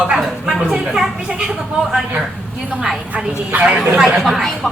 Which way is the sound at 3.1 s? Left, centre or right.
Right.